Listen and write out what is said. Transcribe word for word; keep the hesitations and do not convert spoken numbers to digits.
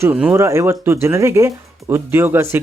ನೂರ ಐವತ್ತು ಜನರಿಗೆ ಉದ್ಯೋಗ ಸಿಗ.